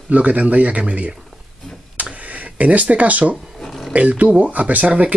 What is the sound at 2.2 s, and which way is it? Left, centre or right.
Speech, right.